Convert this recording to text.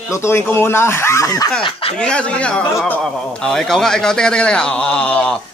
Lutuin ko muna. Sige nga, sige nga. Ako. Oh, ikaw nga, ikaw, teka, teka, teka. Oh.